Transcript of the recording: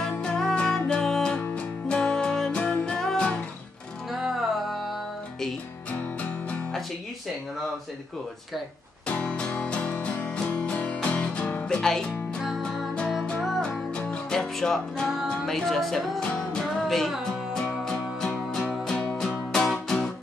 Na na na na na. Na. E. Actually, you sing and I'll say the chords. Okay. B, A, F sharp, major seventh, B.